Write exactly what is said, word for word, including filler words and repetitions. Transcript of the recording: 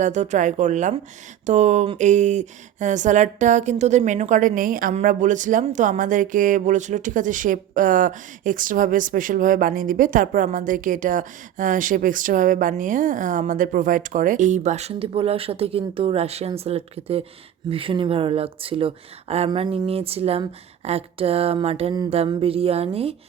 Try করলাম। তো এই স্যালাডটা কিন্তু ওদের মেনু কার্ডে নেই, আমরা বলেছিলাম, তো আমাদেরকে বলেছিল ঠিক আছে, শেফ এক্সট্রাভাবে স্পেশালভাবে বানিয়ে দিবে। তারপর আমাদেরকে এটা শেফ এক্সট্রাভাবে বানিয়ে আমাদের প্রোভাইড করে। এই বাসন্তী পোলাওর সাথে কিন্তু রাশিয়ান স্যালাড খেতে ভীষণই ভালো লাগছিল। আর আমরা নিয়ে নিয়েছিলাম একটা মাটন দম বিরিয়ানি।